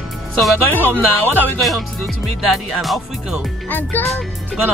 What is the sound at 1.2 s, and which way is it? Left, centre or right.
Speech, left.